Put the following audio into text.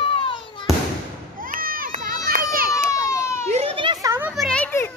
இருக்கிறதுல செம.